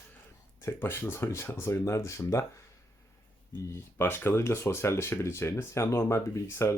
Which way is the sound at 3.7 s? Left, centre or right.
Left.